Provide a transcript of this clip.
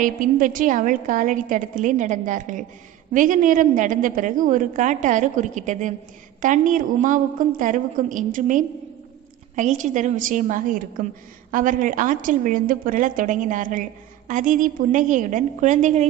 பின்பற்றி அவள் காலடி தடத்திலே நடந்தார்கள். வெகு நேரம் நடந்த பிறகு ஒரு காட்டாறு குறுக்கிட்டது. தண்ணீர் உமாவுக்கும் தருவுக்கும் என்றுமே மகிழ்ச்சி தரும் விஷயமாக இருக்கும். அவர்கள் ஆற்றில் விழுந்து புரளத் தொடங்கினார்கள். அதிதி புன்னகையுடன் குழந்தைகளை